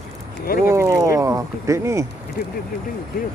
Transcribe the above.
Wow, gede nih. Gede, gede, gede, gede, gede.